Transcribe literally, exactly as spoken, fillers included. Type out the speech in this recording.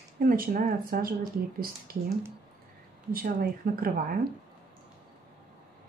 И начинаю отсаживать лепестки. Сначала их накрываю.